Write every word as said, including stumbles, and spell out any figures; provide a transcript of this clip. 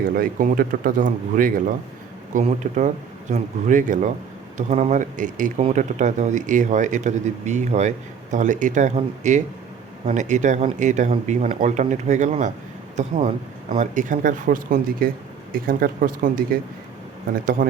গেল, এই কমিউটেটরটা যখন ঘুরে গেল, কমিউটেটর যখন ঘুরে গেল, তখন আমার এই এই কমিউটেটরটা যদি এ হয়, এটা যদি বি হয়, তাহলে এটা এখন এ, মানে এটা এখন এ, এটা এখন বি, মানে অল্টারনেট হয়ে গেল না? তখন আমার এখানকার ফোর্স কোন দিকে, এখানকার ফোর্স কোন দিকে, মানে তখন।